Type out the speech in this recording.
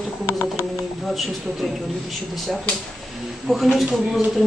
Протоколу затримання від 26.03.2010. Коханівського було затримано.